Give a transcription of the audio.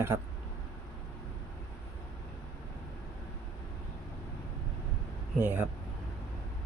นะครับ นี่ครับ